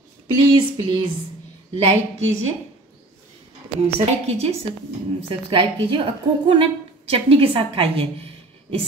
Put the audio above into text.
Please please like कीजिए, subscribe कीजिए और कोकोनट चटनी के साथ खाइए।